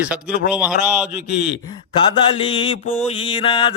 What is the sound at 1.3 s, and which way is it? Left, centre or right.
Speech, left.